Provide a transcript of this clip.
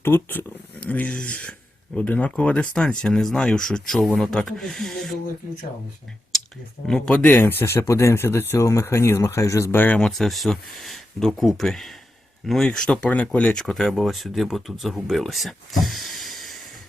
Тут одинакова дистанція, не знаю, що воно так. Тут десь не довиключалося. Ну, подивимося, ще подивимося до цього механізму, хай вже зберемо це все докупи. Ну і штопорне колечко треба ось сюди, бо тут загубилося.